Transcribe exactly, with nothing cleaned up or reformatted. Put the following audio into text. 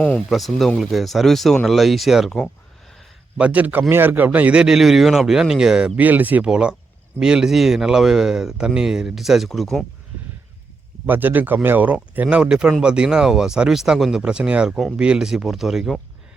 Plus வந்து உங்களுக்கு சர்வீஸும் நல்லா ஈஸியாக இருக்கும். பட்ஜெட் கம்மியாக இருக்குது அப்படின்னா, இதே டெலிவரி வேணும் அப்படின்னா நீங்கள் பிஎல்டிசியை போகலாம். பிஎல்டிசி நல்லாவே தண்ணி டிஸ்சார்ஜ் கொடுக்கும், பட்ஜெட்டும் கம்மியாக வரும். என்ன ஒரு டிஃப்ரெண்ட் பார்த்தீங்கன்னா, சர்வீஸ் தான் கொஞ்சம் பிரச்சனையாக இருக்கும் பிஎல்டிசி பொறுத்த வரைக்கும்.